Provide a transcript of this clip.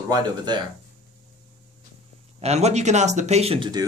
Right over there. And what you can ask the patient to do